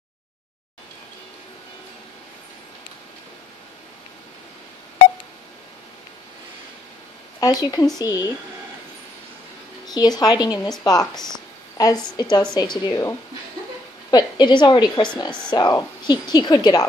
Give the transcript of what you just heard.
As you can see, he is hiding in this box, as it does say to do. But it is already Christmas, so he could get out.